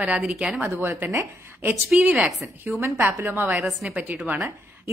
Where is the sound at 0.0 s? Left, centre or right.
Centre.